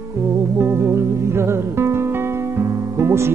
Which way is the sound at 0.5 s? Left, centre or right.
Right.